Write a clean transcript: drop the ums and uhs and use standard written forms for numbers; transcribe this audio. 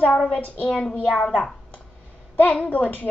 Out of it, and we have that. Then go into your